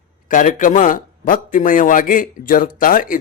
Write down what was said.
ಕಾರ್ಯಕ್ರಮ ಭಕ್ತಿಮಯವಾಗಿ ಜರುಗ್ತಾ ಇದೆ.